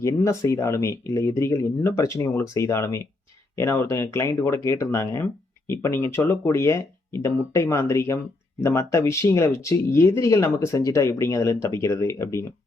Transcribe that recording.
என்ன செய்தாலுமே, இல்லை எதிரிகள் என்ன பிரச்சனை உங்களுக்கு செய்தாலுமே, ஏன்னா ஒருத்தங்க கிளைண்ட் கூட கேட்டிருந்தாங்க, இப்போ நீங்கள் சொல்லக்கூடிய இந்த முட்டை மாந்திரீகம், இந்த மற்ற விஷயங்களை வச்சு எதிரிகள் நமக்கு செஞ்சுட்டா எப்படிங்க அதுலேருந்து தப்பிக்கிறது அப்படின்னு.